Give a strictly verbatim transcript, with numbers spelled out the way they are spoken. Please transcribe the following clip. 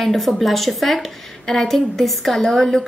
Kind of a blush effect, and I think this color looks